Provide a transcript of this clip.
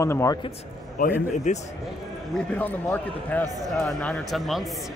On the market? Or in this? We've been on the market the past 9 or 10 months.